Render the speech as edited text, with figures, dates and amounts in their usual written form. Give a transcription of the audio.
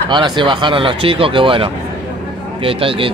Ahora se bajaron los chicos, que bueno. Que